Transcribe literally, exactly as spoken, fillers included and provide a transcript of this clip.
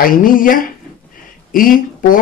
Vainilla y por